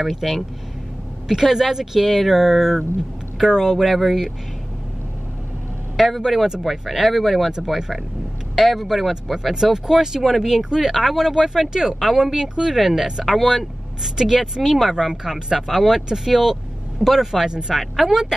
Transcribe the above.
Everything. Because as a kid or girl, whatever, everybody wants a boyfriend. Everybody wants a boyfriend. Everybody wants a boyfriend. So of course you want to be included. I want a boyfriend too. I want to be included in this. I want to get me my rom-com stuff. I want to feel butterflies inside. I want that.